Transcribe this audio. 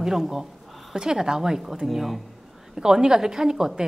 이런 거. 그 책에 다 나와 있거든요. 네. 그러니까 언니가 그렇게 하니까 어때?